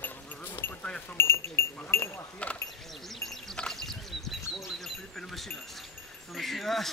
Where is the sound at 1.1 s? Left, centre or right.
Left.